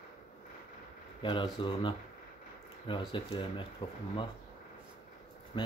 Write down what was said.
yaradıcılığına müraciət eləmək, toxunmaq.